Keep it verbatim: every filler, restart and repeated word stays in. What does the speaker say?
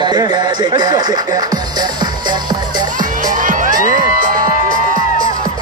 네, 가시죠. 예.